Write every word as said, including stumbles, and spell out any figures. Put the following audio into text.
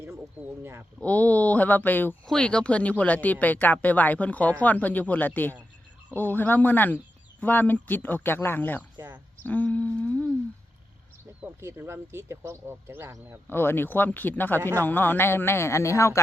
นำองค์ปู่องค์ย่าพุ่น โอ้ให้ว่าไปคุยกับเพิ่นอยู่พุ่นละติไปกราบไปไหว้เพิ่นขอพรเพิ่นอยู่พุ่นละติ จ้า โอ้ให้ว่ามื้อนั้นว่ามันจิตออกจากร่างแล้ว จ้า อืม ในความคิดนั้นว่ามันจิตเจะคล้าของออกจากร่างแล้ว โอ้อันนี้ความคิดเนาะค่ะพี่น้องเนาะในในอันนี้เฮา